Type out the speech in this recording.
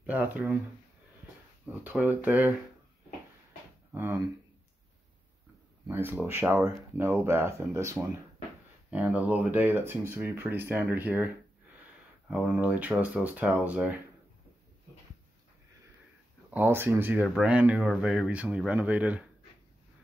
Bathroom, little toilet there. Nice little shower, no bath in this one. And a little bidet that seems to be pretty standard here. I wouldn't really trust those towels there. All seems either brand new or very recently renovated.